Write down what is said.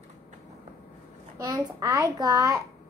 And I got